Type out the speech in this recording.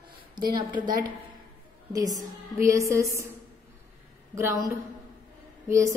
Then after that this VSS ground, VSS.